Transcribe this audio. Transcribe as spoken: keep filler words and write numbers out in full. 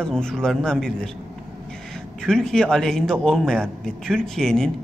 Unsurlarından biridir. Türkiye aleyhinde olmayan ve Türkiye'nin.